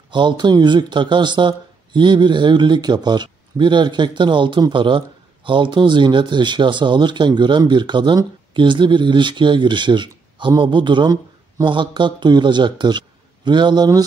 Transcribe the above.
Altın yüzük takarsa iyi bir evlilik yapar. Bir erkekten altın para, altın ziynet eşyası alırken gören bir kadın gizli bir ilişkiye girişir. Ama bu durum muhakkak duyulacaktır. Rüyalarınız